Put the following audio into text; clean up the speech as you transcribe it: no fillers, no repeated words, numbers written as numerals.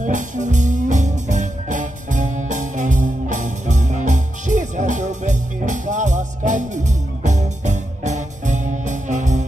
She's had her bed in color sky blue.